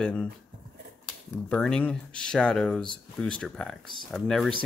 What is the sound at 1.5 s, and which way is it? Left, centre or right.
Speech, centre.